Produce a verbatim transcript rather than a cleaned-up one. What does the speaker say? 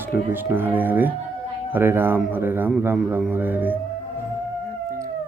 Krishna Krishna Hare Hare, Hare Ram Hare Ram Ram Ram Hare Hare.